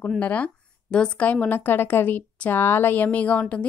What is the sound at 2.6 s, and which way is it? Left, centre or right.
Speech, left.